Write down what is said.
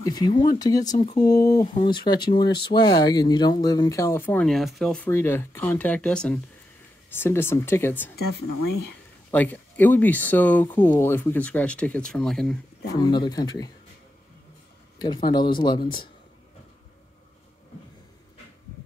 If you want to get some cool Only Scratching Winners swag and you don't live in California, feel free to contact us and send us some tickets. Definitely. Like, it would be so cool if we could scratch tickets from like from another country. Got to find all those 11s.